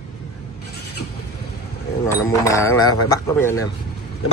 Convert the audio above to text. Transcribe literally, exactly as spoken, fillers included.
Nồi năm mà là phải bắt lắm nha anh em.